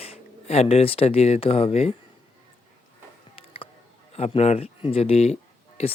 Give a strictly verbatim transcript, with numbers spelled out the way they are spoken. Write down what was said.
অ্যাড্রেসটা দিয়ে দিতে হবে। আপনার যদি।